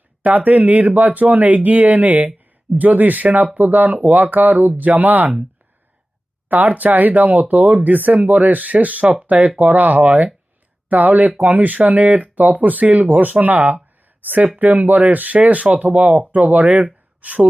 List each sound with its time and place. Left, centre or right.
0.2 s speech: right
6.5 s speech: right